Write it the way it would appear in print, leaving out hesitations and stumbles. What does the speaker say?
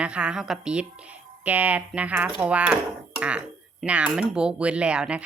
นะคะ เฮาก็ปิดแก๊สนะคะ เพราะว่าน้ำมันบกเบิดแล้วนะคะ